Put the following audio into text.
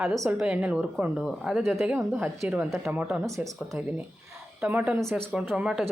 ಅದು ಸ್ವಲ್ಪ ಎಣ್ಣೆಲಿ ಹುರ್ಕೊಂಡು ಅದ್ರ ಜೊತೆಗೆ ಒಂದು ಹಚ್ಚಿರುವಂಥ ಟೊಮೊಟೊನ ಸೇರಿಸ್ಕೊತಾ ಇದ್ದೀನಿ. ಟೊಮೊಟೊನ ಸೇರಿಸ್ಕೊಂಡು ಟೊಮೊಟೊ.